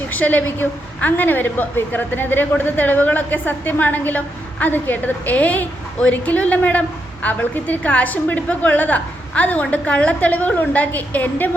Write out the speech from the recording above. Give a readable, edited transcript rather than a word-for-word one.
ശിക്ഷ ലഭിക്കൂ. അങ്ങനെ വരുമ്പോൾ വിക്രത്തിനെതിരെ കൊടുത്ത തെളിവുകളൊക്കെ സത്യമാണെങ്കിലോ? അത് കേട്ടത് ഏയ് ഒരിക്കലുമില്ല മേഡം, അവൾക്ക് ഇത്തിരി കാശും പിടിപ്പൊക്കെ ഉള്ളതാ, അതുകൊണ്ട് കള്ളത്തെളിവുകൾ ഉണ്ടാക്കി എന്റെ